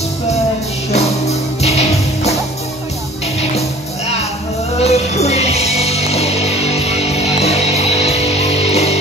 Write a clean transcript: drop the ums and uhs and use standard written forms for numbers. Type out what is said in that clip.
Special. I'm a creep.